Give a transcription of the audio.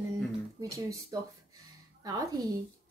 And we do stuff. Đó thì.